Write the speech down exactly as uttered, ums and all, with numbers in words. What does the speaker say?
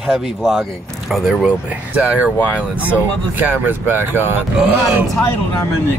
Heavy vlogging. Oh, there will be. It's out here wilding, so the camera's back on. I'm not entitled, I'm an